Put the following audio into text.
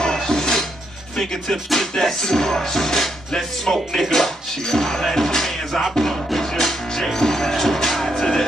Fingertips with that cigar. Let's smoke, nigga. Shit, holla at your mans, I blunt with you. J, I to the